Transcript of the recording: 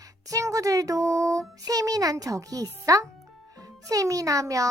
친구들도 샘이 난 적이 있어? 샘이 나면